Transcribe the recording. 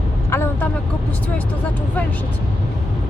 Ale on tam, jak go puściłeś, to zaczął węszyć.